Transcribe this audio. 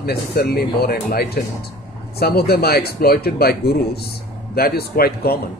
Necessarily more enlightened. Some of them are exploited by gurus. That is quite common.